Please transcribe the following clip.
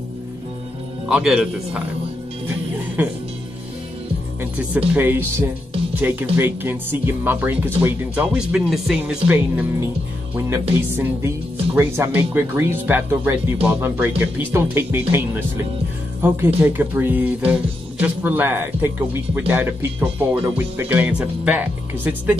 I'll get it this time. Anticipation, taking vacancy in my brain, cause waiting's always been the same as pain to me. When I'm pacing these grades, I make regrieves, battle ready while I'm breaking peace. Don't take me painlessly. Okay, take a breather, just relax. Take a week without a peek, throw forward with the glance of back, cause it's the